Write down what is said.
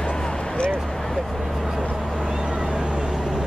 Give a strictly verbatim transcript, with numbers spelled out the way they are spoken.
There's.